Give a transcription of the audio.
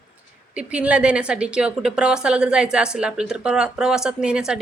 टिफिनला देण्यासाठी किंवा कुठे प्रवासाला जर जायचं असेल आपल्याला तर प्रवासात नेण्यासाठी.